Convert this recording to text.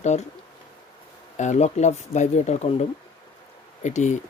লকলাভ vibrator condom. এটি।